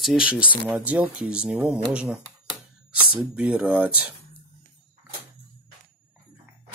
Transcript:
Простейшие самоделки из него можно собирать.